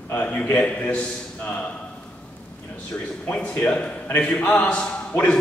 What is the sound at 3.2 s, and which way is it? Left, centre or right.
A man's voice, left.